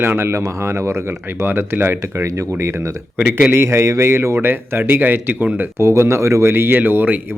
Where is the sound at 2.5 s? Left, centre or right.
Right.